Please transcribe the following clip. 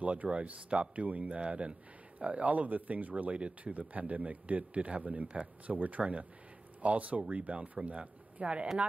Blood drives stopped doing that, and all of the things related to the pandemic did have an impact. So we're trying to also rebound from that. Got it. And